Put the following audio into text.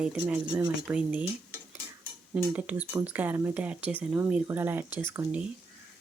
అయితే మ్యాక్సిమం అయిపోయింది. నేనైతే 2 స్పూన్స్ కారం అయితే యాడ్ చేశాను. మీరు కూడా అలా యాడ్ చేసుకోండి.